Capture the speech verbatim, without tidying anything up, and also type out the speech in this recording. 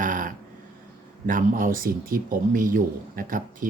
นำเอาสิ่งที่ผมมีอยู่นะครับที่